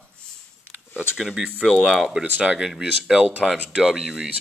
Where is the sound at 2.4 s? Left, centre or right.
Centre.